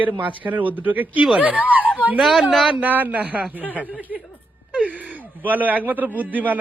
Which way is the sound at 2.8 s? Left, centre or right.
Right.